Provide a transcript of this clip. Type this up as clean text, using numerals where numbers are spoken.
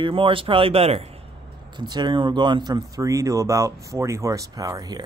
More is probably better, considering we're going from 3 to about 40 horsepower here.